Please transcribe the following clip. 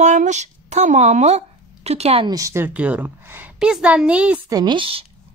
Varmış, tamamı tükenmiştir diyorum. Bizden neyi istemiş?